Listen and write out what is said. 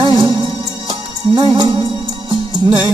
नहीं नहीं।